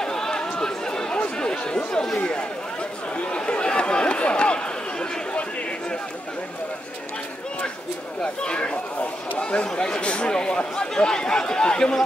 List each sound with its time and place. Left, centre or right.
0.0 s chatter: centre
2.1 s speech: left
3.3 s a sound: left
8.2 s speech: centre